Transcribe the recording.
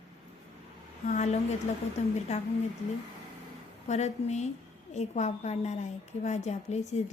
हा हलवून घेतलं, कोथिंबीर टाकून घेतली. परत मी एक वाफ काढणार आहे की भाजी आपली शिजली.